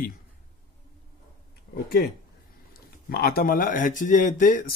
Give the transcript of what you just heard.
Okay, मग आता मला ह्याचे जे आहे ते.